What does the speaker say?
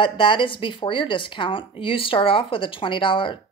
But that is before your discount. You start off with a $20.